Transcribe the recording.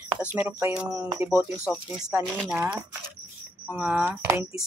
Tapos meron pa yung deboting soft drinks kanina. Mga 20.